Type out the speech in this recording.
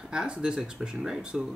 as this expression, right? So